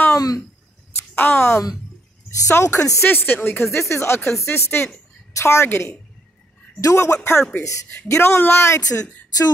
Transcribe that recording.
So consistently, because this is a consistent targeting. Do it with purpose. Get online to